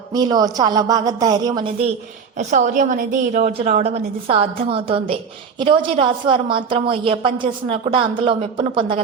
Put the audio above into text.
మీలో చాలా బాగా ధైర్యం అనేది, శౌర్యం అనేది ఈ రోజు రావడం అనేది సాధ్యమవుతుంది. ఈరోజు ఈ రాశి వారు మాత్రము ఏ పని చేసినా కూడా అందులో మెప్పును పొందగలుగుతారు.